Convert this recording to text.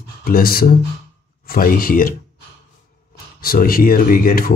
plus 5 here. So here we get